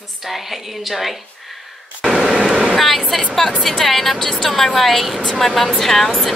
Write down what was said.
Day. Hope you enjoy. Right, so it's Boxing Day and I'm just on my way to my mum's house in